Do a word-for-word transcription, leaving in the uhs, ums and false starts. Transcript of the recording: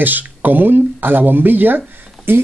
Es común a la bombilla y